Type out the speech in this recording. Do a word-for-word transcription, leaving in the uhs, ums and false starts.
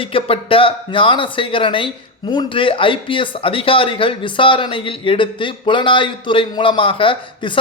க்கப்பட்ட ஞானசேகரனை மூன்று ஐ. B. S. அதிகாரிகள் விசாரணையில் எடுத்து புலனாய்வுத்துறை மூலமாக.